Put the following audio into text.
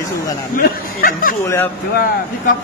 สู้ขนาดนี้ ผมสู้เลยครับ ถือว่าพี่ก๊อฟ